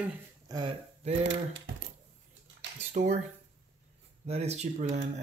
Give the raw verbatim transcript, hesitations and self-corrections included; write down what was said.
At their store, that is cheaper than.